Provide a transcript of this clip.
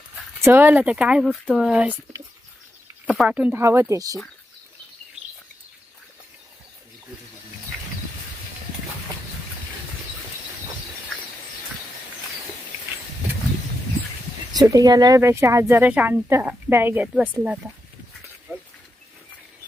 चल आता, काय बघतोय? आता पाठून धावत येशील. सुटी गेल्यापेक्षा आज जरा शांत बॅगेत बसला आता.